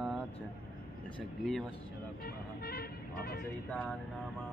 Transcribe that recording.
చ దశగ్రీవశ్చ ద్వాదశైతాని నామా.